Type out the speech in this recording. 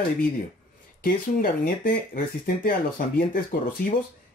De vidrio, que es un gabinete resistente a los ambientes corrosivos.